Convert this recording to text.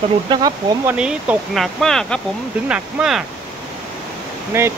สรุปนะครับผมวันนี้ตกหนักมากครับผมถึงหนักมาก ใน